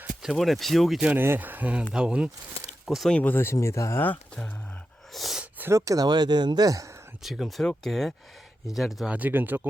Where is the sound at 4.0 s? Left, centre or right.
Left.